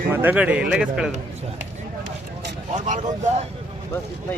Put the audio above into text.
मग दगड आहे, लगेच कळत.